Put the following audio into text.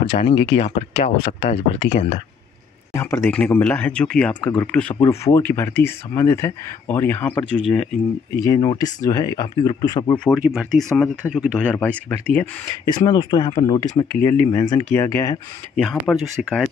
पर जानेंगे कि यहाँ पर क्या हो सकता है इस भर्ती के अंदर। यहाँ पर देखने को मिला है जो कि आपका ग्रुप 2 सब ग्रुप 4 की भर्ती संबंधित है। और यहाँ पर जो ये नोटिस जो है आपकी ग्रुप 2 सब ग्रुप 4 की भर्ती संबंधित है, जो कि 2022 की भर्ती है। इसमें दोस्तों यहाँ पर नोटिस में क्लियरली मेंशन किया गया है, यहाँ पर जो शिकायत।